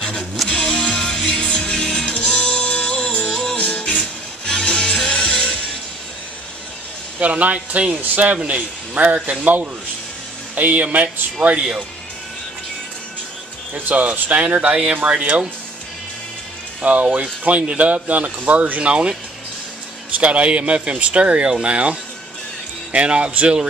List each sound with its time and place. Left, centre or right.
0.5 s music: left
3.3 s music: centre
3.5 s music: left
4.0 s music: left
7.2 s speech: right
7.9 s speech: right
11.5 s speech: centre
13.7 s speech: right
14.3 s speech: right
16.8 s speech: right
20.2 s speech: right
22.9 s speech: right